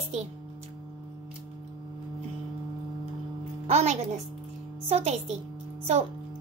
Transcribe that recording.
Tasty. Oh my goodness. So tasty. So,